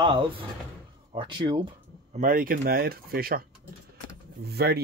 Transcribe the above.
Valve or tube, American made, Fisher. Very